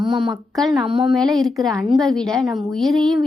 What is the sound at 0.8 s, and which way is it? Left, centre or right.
Speech, centre.